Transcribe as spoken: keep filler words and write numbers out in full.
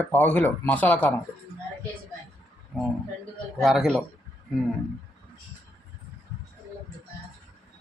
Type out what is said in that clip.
పావు కిలో మసాలా కారం. అర కేజీ బాయ్. ఉమ్. రెండు కలిపి. ఒక అరకిలో. ఉమ్. ఉంది.